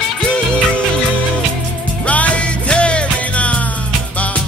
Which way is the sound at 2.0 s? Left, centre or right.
Left.